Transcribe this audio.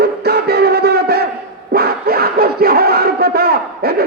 উৎখাতের বদৌলতে 5ই আগস্টে হওয়ার কথা।